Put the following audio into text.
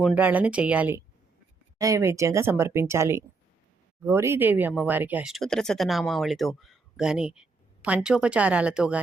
ఉండ్రాళ్లను చేయాలి. నైవేద్యంగా సమర్పించాలి. గౌరీదేవి అమ్మవారికి అష్టోత్తర శతనామావళితో కానీ పంచోపచారాలతో కానీ.